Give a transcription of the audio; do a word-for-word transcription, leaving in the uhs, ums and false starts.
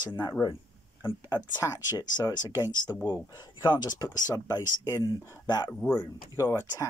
In that room and attach it so it's against the wall. You can't just put the sub bass in that room. You've got to attach.